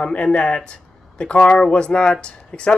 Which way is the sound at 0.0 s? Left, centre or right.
Left.